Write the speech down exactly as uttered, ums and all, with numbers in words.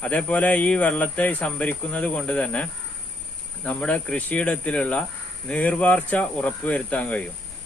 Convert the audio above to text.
അതേപോലെ ഈ വെള്ളത്തെ സംഭരിക്കുന്നത് കൊണ്ട് തന്നെ നമ്മുടെ കൃഷിയിടത്തിലുള്ള നീർവാർച്ച ഉറപ്പുവരുത്താൻ കഴിയും.